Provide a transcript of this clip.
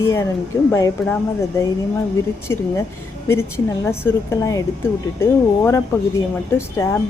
ஆரம்பிக்கும். பயப்படாமல் அதை தைரியமாக விரிச்சிருங்க. விரித்து நல்லா சுருக்கெல்லாம் எடுத்து விட்டுட்டு ஓரப்பகுதியை மட்டும்.